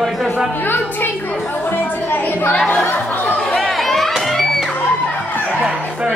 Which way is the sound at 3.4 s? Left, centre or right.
Centre.